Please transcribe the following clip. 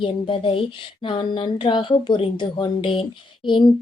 என்பதை நான் நன்றாக புரிந்து கொண்டேன். என்.